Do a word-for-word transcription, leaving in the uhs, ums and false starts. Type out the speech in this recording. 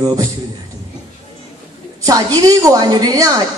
Saji go anyu.